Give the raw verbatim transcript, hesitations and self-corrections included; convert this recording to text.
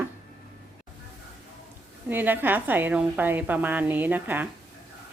นี่นะคะใส่ลงไปประมาณนี้นะคะ